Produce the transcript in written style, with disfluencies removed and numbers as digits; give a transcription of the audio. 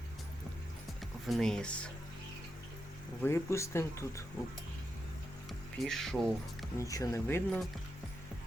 Вниз. Випустимо тут. Пішов. Нічого не видно.